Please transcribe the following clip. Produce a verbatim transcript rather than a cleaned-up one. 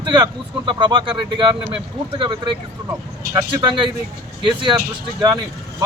పూర్తిగా కూసుకుంట్ల ప్రభాకర్ రెడ్డి గారిని మేము పూర్తిగా వ్యతిరేకిస్తున్నాం. ఖచ్చితంగా ఇది కేసీఆర్ దృష్టికి కానీ.